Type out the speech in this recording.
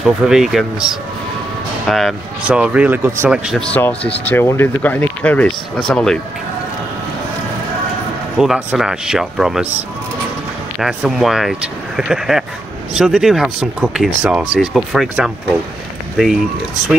But for vegans. So a really good selection of sauces too. I wonder if they've got any curries. Let's have a look. Oh, that's a nice shot, Brommers. Nice and wide. So they do have some cooking sauces, but for example, the sweet